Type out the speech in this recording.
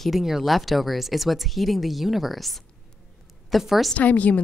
Heating your leftovers is what's heating the universe. The first time humans